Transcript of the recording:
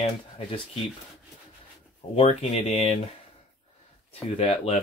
I just keep working it in to that leather.